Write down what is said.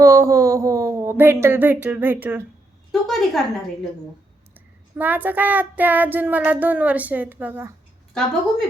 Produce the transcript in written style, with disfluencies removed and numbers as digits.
हो, भेटल भेटल भेटल. तू कधी करणार आहे लग्न? माझं काय आत्या, अजून मला 2 वर्ष आहेत बघा. का बघू मी.